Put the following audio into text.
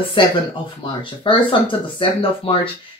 The 7th of March. The 1st until the 7th of March.